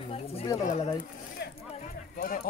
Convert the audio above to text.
Gusto lang tagalagay.